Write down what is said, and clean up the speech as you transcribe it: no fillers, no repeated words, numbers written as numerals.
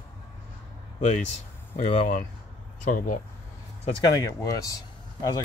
These, look at that one, chock-a-block. So it's going to get worse. As I